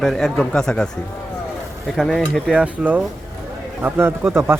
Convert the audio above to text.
একদম কাছাকাছি। এখানে হেঁটে আসলেও আপনার কত 5